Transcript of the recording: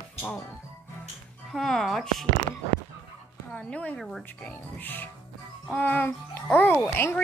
Phone. Huh, let's see. New Angry Birds games. Oh, Angry.